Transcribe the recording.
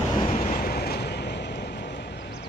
(no speech)